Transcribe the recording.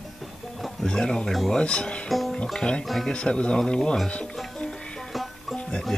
Was that all there was? Okay, I guess that was all there was. That just